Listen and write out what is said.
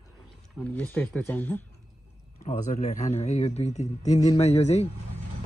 अनि यस्तो यस्तो चाहिन्छ हजुरले खानु है। यो 2-3 दिनमा यो चाहिँ।